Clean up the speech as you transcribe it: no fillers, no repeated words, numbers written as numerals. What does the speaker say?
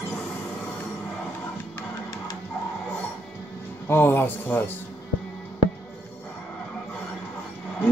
Oh, that was close.